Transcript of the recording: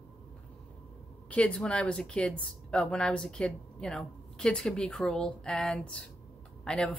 Kids, when I was a kid, you know, kids can be cruel, and I never